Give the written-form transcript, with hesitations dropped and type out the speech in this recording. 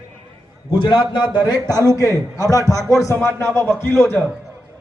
ગુજરાતના દરેક તાલુકે આપણા ઠાકોર સમાજના આવા વકીલો છે.